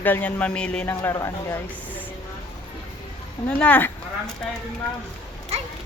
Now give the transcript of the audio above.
Tagal niyan mamili ng laruan, guys. Ano na? Marami tayo dun, ma'am.